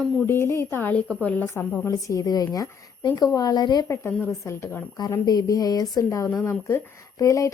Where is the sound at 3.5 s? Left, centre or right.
Left.